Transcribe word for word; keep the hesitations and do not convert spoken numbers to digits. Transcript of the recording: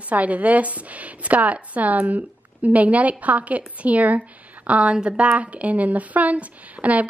Side of this, it's got some magnetic pockets here on the back and in the front, and I've